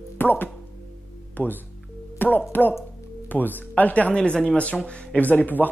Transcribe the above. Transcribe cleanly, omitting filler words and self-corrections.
Plop, pause, plop, plop, pause. Alternez les animations et vous allez pouvoir